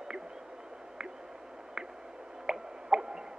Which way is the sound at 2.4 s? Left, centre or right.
Centre.